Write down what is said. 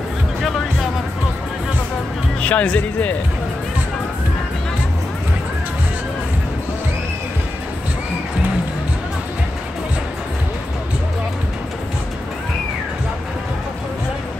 Champs-Élysées.